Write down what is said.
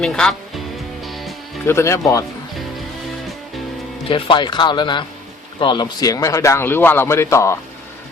หนึ่งครับ คือตอนนี้บอร์ด test ไฟเข้าแล้วนะ ก็ลำเสียงไม่ค่อยดังหรือว่าเราไม่ได้ต่อ